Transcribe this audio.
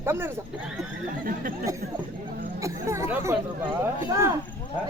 கம்முனு இரு சார். என்ன பண்றப்பா? சார்.